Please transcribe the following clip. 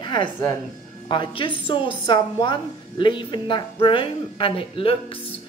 Hasn't. I just saw someone leaving that room and it looks